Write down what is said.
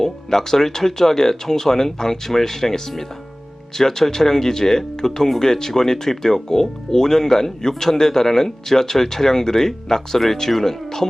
낙서를 철저하게 청소하는 방침을 실행했습니다. 지하철 차량 기지에 교통국의 직원이 투입되었고 5년간 6,000대에 달하는 지하철 차량들의 낙서를 지우는